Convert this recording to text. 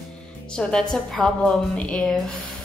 So that's a problem if